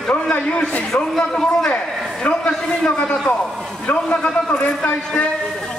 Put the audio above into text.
いろんな有志、いろんなところで、いろんな市民の方と、いろんな方と連帯して。